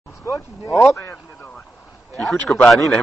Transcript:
Hop. Tichučko, páni, ne.